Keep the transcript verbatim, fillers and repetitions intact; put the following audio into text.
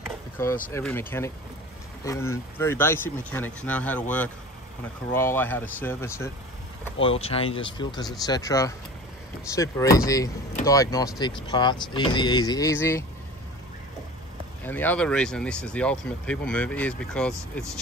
Because every mechanic, even very basic mechanics, know how to work on a Corolla, how to service it, oil changes, filters, et cetera. Super easy, diagnostics, parts, easy, easy, easy. And the other reason this is the ultimate people mover is because it's